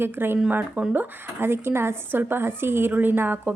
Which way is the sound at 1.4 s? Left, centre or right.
Right.